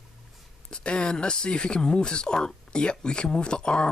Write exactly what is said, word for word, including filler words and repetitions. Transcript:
And let's see if we can move this arm. Yep, we can move the arm.